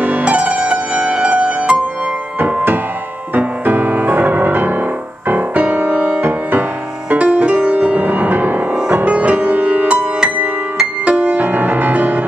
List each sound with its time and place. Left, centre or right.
0.2 s music: right
2.4 s music: right
8.7 s music: right
11.1 s music: right